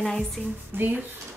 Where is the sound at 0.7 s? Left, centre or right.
Right.